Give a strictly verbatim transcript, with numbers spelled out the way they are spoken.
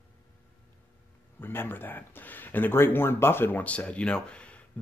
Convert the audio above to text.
Remember that. And the great Warren Buffett once said, you know,